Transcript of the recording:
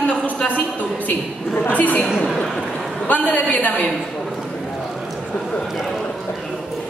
Justo así, tú, sí. Sí. Ponte de pie también.